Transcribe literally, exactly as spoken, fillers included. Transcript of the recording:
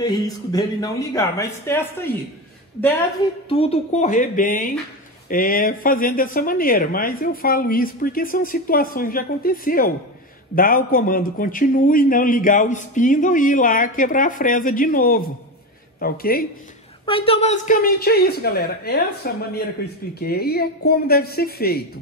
Risco dele não ligar, mas testa aí. Deve tudo correr bem é, fazendo dessa maneira, mas eu falo isso porque são situações que já aconteceu. Dá o comando continue, não ligar o spindle e ir lá quebrar a fresa de novo, tá ok? Mas então basicamente é isso, galera. Essa maneira que eu expliquei é como deve ser feito.